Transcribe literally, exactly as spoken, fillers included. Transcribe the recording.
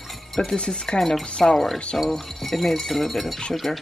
But this is kind of sour, so it needs a little bit of sugar.